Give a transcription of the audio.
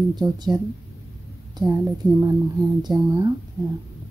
ចូលចិត្តចាដូចខ្ញុំបានបង្ហាញអញ្ចឹងមកចា។